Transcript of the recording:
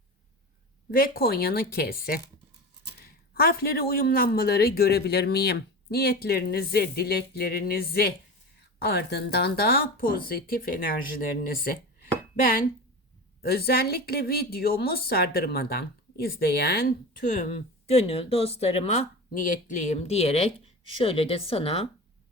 Ve Konya'nın K'si. Harfleri uyumlanmaları görebilir miyim? Niyetlerinizi, dileklerinizi, ardından da pozitif enerjilerinizi. Ben özellikle videomu sardırmadan izleyen tüm gönül dostlarıma niyetliyim diyerek şöyle de sana.